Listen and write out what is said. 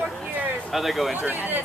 How'd that go, intern?